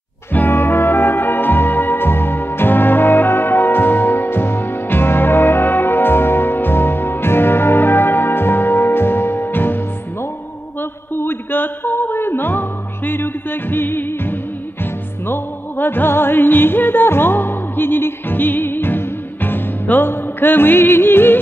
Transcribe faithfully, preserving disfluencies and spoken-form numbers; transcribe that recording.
Снова в путь готовы наши рюкзаки, снова дальние дороги нелегки. Только мы не